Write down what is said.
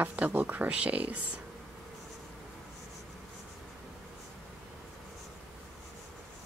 Double crochets.